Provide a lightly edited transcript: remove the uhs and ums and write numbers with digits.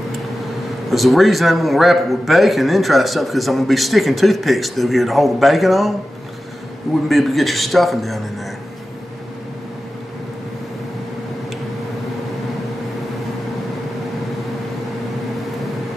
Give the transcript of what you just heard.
There's a reason I'm going to wrap it with bacon and then try to stuff, because I'm going to be sticking toothpicks through here to hold the bacon on. You wouldn't be able to get your stuffing down in there.